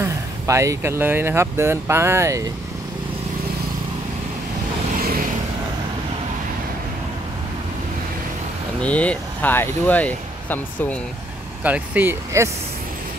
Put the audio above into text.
ไปกันเลยนะครับเดินไป อันนี้ถ่ายด้วย Samsung Galaxy S